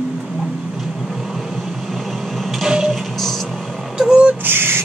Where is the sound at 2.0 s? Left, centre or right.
Centre.